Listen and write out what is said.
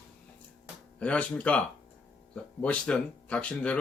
안녕하십니까. 무엇이든 닥치는 대로.